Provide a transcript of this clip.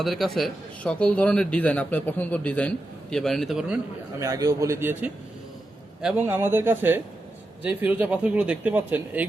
আমাদের কাছে সকল ধরনের ডিজাইন, আপনার পছন্দ ডিজাইন দিয়ে বানিয়ে নিতে পারবেন, আমি আগেও বলে দিয়েছি। এবং আমাদের কাছে যে ফিরোজা পাথরগুলো দেখতে পাচ্ছেন, এই